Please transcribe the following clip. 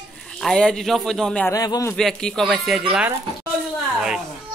Aí a de João foi do Homem-Aranha. Vamos ver aqui qual vai ser a de Lara. Oi, Lara.